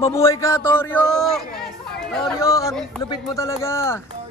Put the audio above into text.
Mabuhay ka, Toryo! Toryo, ang lupit mo talaga.